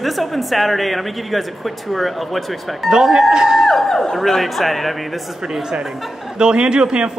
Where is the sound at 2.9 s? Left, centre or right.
Centre.